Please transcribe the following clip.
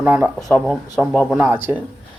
সম্ভাবনা আছে।